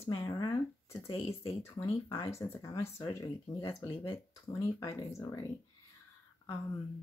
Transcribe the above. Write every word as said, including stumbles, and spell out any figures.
Mara. Today is day twenty-five since I got my surgery. Can you guys believe it? twenty-five days already. Um.